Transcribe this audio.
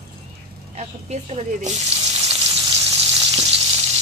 এখন পেঁয়াজ কাটা দিয়ে দিই।